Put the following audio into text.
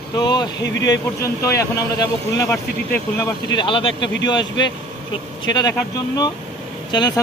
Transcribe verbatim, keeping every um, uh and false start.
তো এই ভিডিও এই পর্যন্তই। এখন আমরা যাব খুলনা ভার্সিটিতে। খুলনা ভার্সিটির আলাদা একটা ভিডিও আসবে, তো সেটা দেখার জন্য চ্যানেল।